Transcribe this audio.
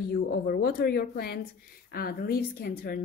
You overwater your plant, the leaves can turn